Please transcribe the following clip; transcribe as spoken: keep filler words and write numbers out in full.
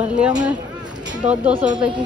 भर लिया हमने दो दो सौ रुपये की।